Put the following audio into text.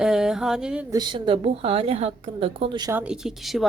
Hanenin dışında bu hane hakkında konuşan iki kişi var.